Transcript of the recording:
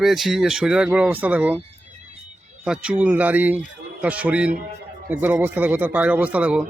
পেয়েছি, এর শরীরের একবার অবস্থা দেখো, তার চুল দাড়ি, তার শরীর একবার অবস্থা দেখো, তার পায়ের অবস্থা দেখো।